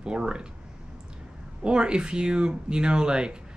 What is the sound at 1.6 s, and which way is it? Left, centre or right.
Speech, right.